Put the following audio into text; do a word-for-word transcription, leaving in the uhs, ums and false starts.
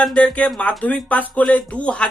মাধ্যমিক পাস করলে দু।